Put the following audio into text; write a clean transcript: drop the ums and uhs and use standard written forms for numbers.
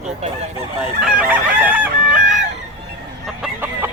2.5 lang. 2.5 ang bawat isa.